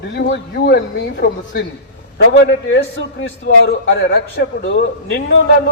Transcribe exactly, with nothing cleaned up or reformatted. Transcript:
Deliver you and me from the sin. ప్రభు అయినటువంటి యేసు క్రీస్తు వారు అనే రక్షకుడు నిన్ను నన్ను.